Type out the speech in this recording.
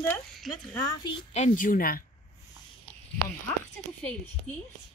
Met Ravi en Juna. Van harte gefeliciteerd.